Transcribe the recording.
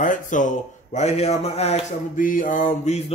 All right, so right here I'm gonna ask, I'm gonna be reasonable.